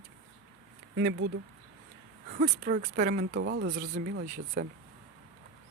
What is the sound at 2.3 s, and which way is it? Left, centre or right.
A woman's voice, right.